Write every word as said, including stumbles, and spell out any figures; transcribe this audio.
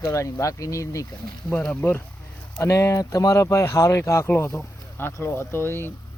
કરવાની, બાકીની નહીં કરવાની. બરાબર. અને તમારા પાસે સારો એક આખલો હતો? આખલો હતો એ.